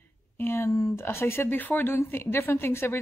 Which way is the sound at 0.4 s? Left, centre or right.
Left.